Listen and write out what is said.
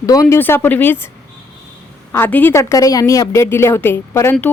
2 दिवसापूर्वीच आदिती तटकरे यांनी अपडेट दिले होते, परंतु.